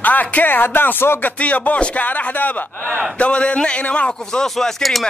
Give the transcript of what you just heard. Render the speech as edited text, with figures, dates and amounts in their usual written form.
Aakee haddaan soo gatiyo booshka adhaxdaaba, dabadeedna inamaha kufsado soo askari.